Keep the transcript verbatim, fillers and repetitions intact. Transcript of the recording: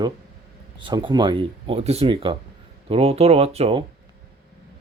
상콤하이. 어, 어떻습니까? 도로 돌아왔죠?